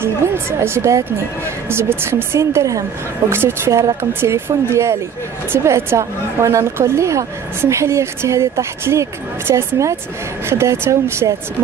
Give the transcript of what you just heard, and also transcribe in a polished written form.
البنت عجباتني، جبت 50 درهم وكتبت فيها الرقم التليفون ديالي، تبعتها وأنا نقول ليها سمحي لي أختي هذه طاحت ليك، ابتسمات خداتها ومشات.